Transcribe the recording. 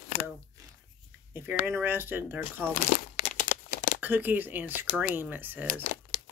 So if you're interested, they're called Cookies and Scream, it says.